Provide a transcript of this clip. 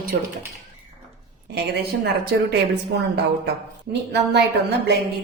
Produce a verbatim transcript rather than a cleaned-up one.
ഒഴിച്ചു കൊടുക്കാം. ഏകദേശം നിറച്ചൊരു ടേബിൾ സ്പൂൺ ഉണ്ടാവും കേട്ടോ. ഇനി നന്നായിട്ടൊന്ന് ബ്ലെൻഡ്.